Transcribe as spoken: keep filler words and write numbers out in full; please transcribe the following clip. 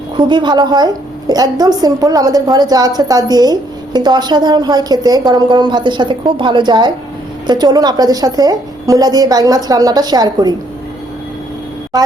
খুবই ভালো হয়। একদম সিম্পল, আমাদের ঘরে যা আছে তা দিয়েই, কিন্তু অসাধারণ হয় খেতে। গরম গরম ভাতের সাথে খুব ভালো যায়। তো চলুন আপনাদের সাথে মূলা দিয়ে বাইং মাছ রান্নাটা শেয়ার করি।